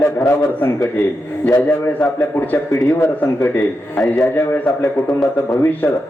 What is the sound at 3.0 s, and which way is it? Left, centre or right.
A man's voice, left.